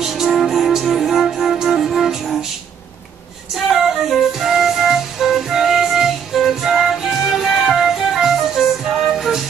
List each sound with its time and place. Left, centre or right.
0.0 s music: centre
3.6 s flute: centre
7.6 s music: centre